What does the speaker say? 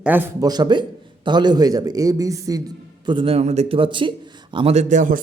F বসাবে, তাহলে হয়ে যাবে। A B C পর্যন্ত আমরা দেখতে পাচ্ছি। আমাদের দেওয়া।